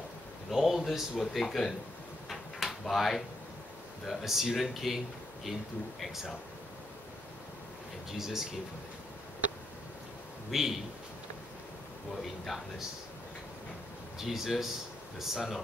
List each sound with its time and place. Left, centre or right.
0.5 s speech: centre
2.8 s speech: centre
8.2 s speech: centre
10.5 s speech: centre
12.5 s speech: centre
14.1 s speech: centre